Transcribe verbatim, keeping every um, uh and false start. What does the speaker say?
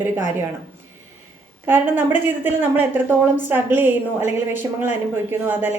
ഒരു കാര്യമാണ്. കാരണം നമ്മുടെ ജീവിതത്തിൽ നമ്മൾ എത്രത്തോളം സ്ട്രഗിൾ ചെയ്യുന്നു, അല്ലെങ്കിൽ വിഷമങ്ങൾ അനുഭവിക്കുന്നു, അതല്ലെങ്കിൽ.